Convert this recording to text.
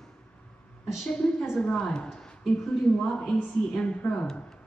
A shipment has arrived, including WAV ACM Pro.